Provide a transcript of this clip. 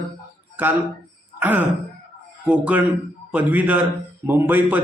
काल कोकण पदवीधर, मुंबई.